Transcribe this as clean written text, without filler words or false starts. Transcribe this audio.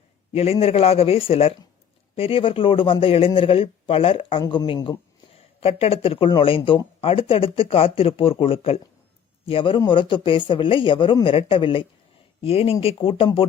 இளைஞர்களாகவே சிலர். பெரியவர்களோடு வந்த இளைஞர்கள் பலர் அங்கும் இங்கும். கட்டடத்திற்குள் நுழைந்தோம். அடுத்தடுத்து காத்திருப்போர் குழுக்கள். எவரும் உரத்து பேசவில்லை, எவரும் மிரட்டவில்லை. ஏன் இங்கே கூட்டம் போட்டு?